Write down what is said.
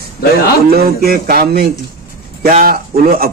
तो उन लोगों के काम में क्या उन लोग।